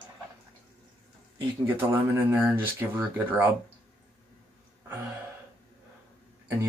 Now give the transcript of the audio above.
You can get the lemon in there and just give her a good rub. And